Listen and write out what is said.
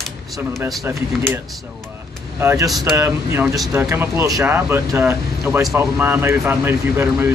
Some of the best stuff you can get. So just come up a little shy, but nobody's fault but mine. Maybe if I'd made a few better moves.